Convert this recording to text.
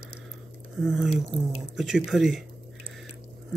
아이고, 배추 이파리.